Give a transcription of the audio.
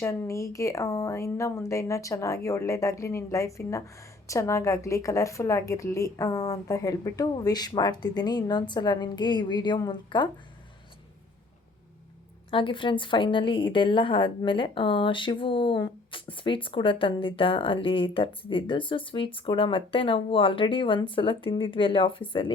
ಹೀಗೆ ಇನ್ನು ಮುಂದೆ ಇನ್ನೂ ಚೆನ್ನಾಗಿ ಒಳ್ಳೇದಾಗಲಿ, ನಿನ್ನ ಲೈಫ್ ಇನ್ನೂ ಚೆನ್ನಾಗಾಗಲಿ, ಕಲರ್ಫುಲ್ ಆಗಿರಲಿ ಅಂತ ಹೇಳಿಬಿಟ್ಟು ವಿಶ್ ಮಾಡ್ತಿದ್ದೀನಿ ಇನ್ನೊಂದು ಸಲ ನಿನಗೆ ಈ ವಿಡಿಯೋ ಮೂಲಕ. ಹಾಗೆ ಫ್ರೆಂಡ್ಸ್, ಫೈನಲಿ ಇದೆಲ್ಲ ಆದಮೇಲೆ ಶಿವು ಸ್ವೀಟ್ಸ್ ಕೂಡ ತಂದಿದ್ದ, ಅಲ್ಲಿ ತರಿಸಿದ್ದು. ಸೊ ಸ್ವೀಟ್ಸ್ ಕೂಡ ಮತ್ತೆ ನಾವು ಆಲ್ರೆಡಿ ಒಂದು ಸಲ ತಿಂದಿದ್ವಿ ಅಲ್ಲಿ ಆಫೀಸಲ್ಲಿ.